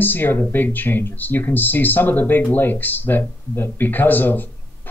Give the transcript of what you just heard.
See are the big changes. You can see some of the big lakes that because of